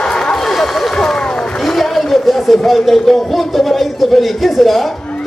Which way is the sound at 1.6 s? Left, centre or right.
Centre.